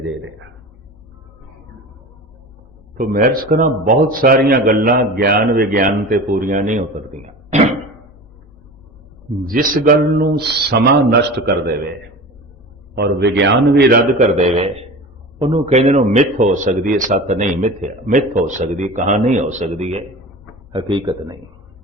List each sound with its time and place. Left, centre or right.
3.0 s speech: right
9.5 s a man's voice: right
13.0 s a man's voice: right; by 21.3 s centre